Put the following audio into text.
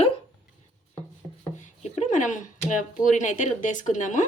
ఇప్పుడు మనం పూరిని అయితే రుద్దేసుకుందాము.